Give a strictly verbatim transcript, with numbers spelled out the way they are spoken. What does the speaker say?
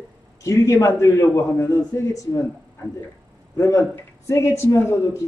길게 만들려고 하면은 세게 치면 안 돼요. 그러면 세게 치면서도 기-